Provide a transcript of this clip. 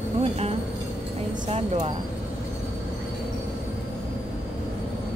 Un ah. Ay sadwa.